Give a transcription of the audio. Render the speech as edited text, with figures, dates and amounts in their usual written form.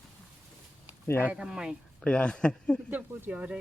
นี่หยัง ตายทำไม ไปยัง จะพูดเดียวได้